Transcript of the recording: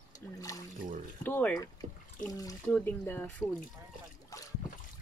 Tour. Tour, including the food.